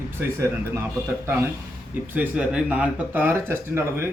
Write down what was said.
Hip size വരുന്നുണ്ട്. 48 ആണ് hip size വരുന്നത്. 46 ചെസ്റ്റിന്റെ അളവിൽ.